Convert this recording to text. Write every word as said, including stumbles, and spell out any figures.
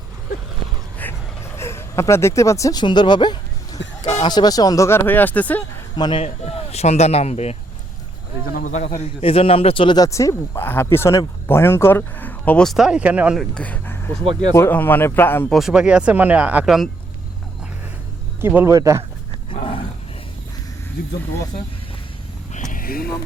আপনারা দেখতে পাচ্ছেন সুন্দরভাবে আশেপাশে অন্ধকার হয়ে আসতেছে, মানে সন্ধ্যা নামবে, এই জন্য আমরা জায়গা ছাড়িয়ে দিতেছি। এই জন্য আমরা চলে যাচ্ছি। আহ, পিছনে ভয়ঙ্কর অবস্থা, এখানে অনেক পশু পাখি আছে, প- মানে প্রা- পশু পাখি আছে, মানে আক্রান্ত, কি বলবো এটা, জীবজন্তু আছে। এই জন্য।